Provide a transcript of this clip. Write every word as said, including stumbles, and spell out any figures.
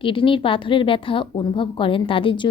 কিডনির পাথরের ব্যথা অনুভব করেন, তাদের জন্য।